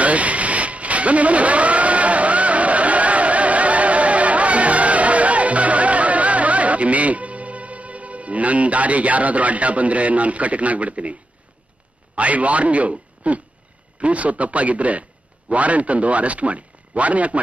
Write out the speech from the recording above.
ಬನ್ನಿ ಬನ್ನಿ. ಜಿಮ್ಮಿ, ನನ್ ದಾರಿಗೆ ಯಾರಾದ್ರೂ ಅಡ್ಡ ಬಂದ್ರೆ ನಾನು ಕಟಕ್ನಾಗ್ಬಿಡ್ತೀನಿ. I warn you. ಪ್ರೀತಿಸೋ ತಪ್ಪಾಗಿದ್ರೆ warrant ತಂದು ಅರೆಸ್ಟ್ ಮಾಡಿ. ವಾರ್ನ್ ಯಾಕೆ?